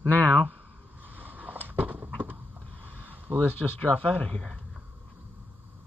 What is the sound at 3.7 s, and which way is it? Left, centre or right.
Speech, left.